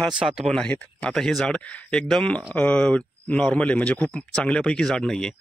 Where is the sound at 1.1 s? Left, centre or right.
Centre.